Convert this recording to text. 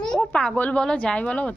ও পাগল বলো যাই বলো।